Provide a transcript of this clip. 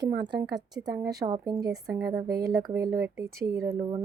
మాత్రం ఖచ్చితంగా షాపింగ్ చేస్తాం కదా, వేలకు వేలు పెట్టి చీరలు.